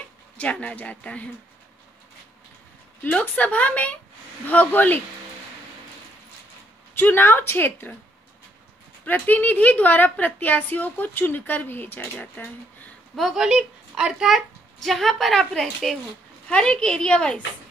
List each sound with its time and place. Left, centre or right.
0.4 s a woman's voice: centre
3.0 s a woman's voice: left
7.0 s a woman's voice: left
9.0 s a woman's voice: left
13.1 s a child's voice: centre